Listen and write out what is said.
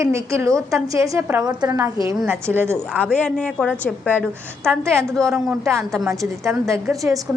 నిఖిల్ తను చేసే ప్రవర్తన నాకు ఏమి నచ్చలేదు. అభయ్ అన్నయ్య కూడా చెప్పాడు, తనతో ఎంత దూరంగా ఉంటే అంత మంచిది, తన దగ్గర చేసుకున్న.